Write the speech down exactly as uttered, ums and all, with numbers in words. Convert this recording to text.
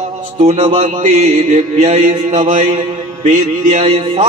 स्तुन्वन्ति दिव्यैस्तवै वेद्यैः।